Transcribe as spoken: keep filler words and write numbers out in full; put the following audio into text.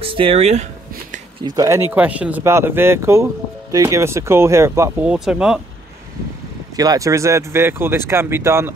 Exterior. If you've got any questions about the vehicle, do give us a call here at Blackpool Automart. If you'd like to reserve the vehicle, this can be done.